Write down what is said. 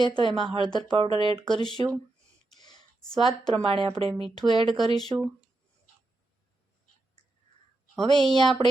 તો એમાં હળદર પાવડર એડ કરીશું. સ્વાદ પ્રમાણે આપણે મીઠું એડ કરીશું. હવે અહીંયા આપણે